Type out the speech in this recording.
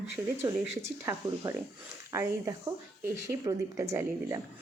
সেরে চলে এসেছি ঠাকুর ঘরে। আর এই দেখো, এসে প্রদীপটা জ্বালিয়ে দিলাম।